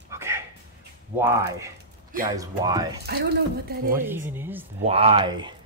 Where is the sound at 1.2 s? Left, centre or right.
Centre.